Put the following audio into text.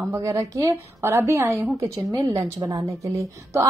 वगैरह किए और अभी आई हूँ किचन में लंच बनाने के लिए। तो।